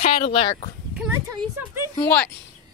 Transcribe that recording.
Cadillac. Can I tell you something? What?